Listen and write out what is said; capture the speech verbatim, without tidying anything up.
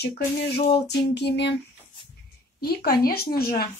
Желтенькими. И, конечно же,